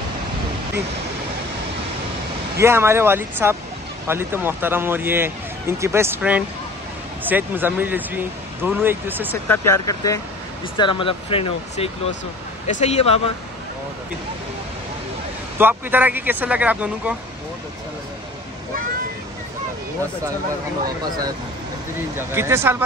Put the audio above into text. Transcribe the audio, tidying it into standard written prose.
ये हमारे वालिद साहब, वालिद मोहतरम, और ये इनके बेस्ट फ्रेंड सैयद मुज़म्मिल रिज़वी, दोनों एक दूसरे से इतना प्यार करते हैं जिस तरह मतलब फ्रेंड हो, सही क्लोज हो, ऐसा ही है बाबा। तो आपको इधर आके कैसा लग रहा है आप दोनों को? बहुत अच्छा लगा। बहुत अच्छा लगा। हम वापस आए, बेहतरीन जगह। कितने साल बाद?